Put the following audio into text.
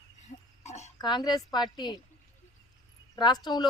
Congress party రాష్ట్రంలో.